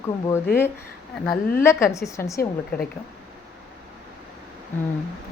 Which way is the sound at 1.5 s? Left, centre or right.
Centre.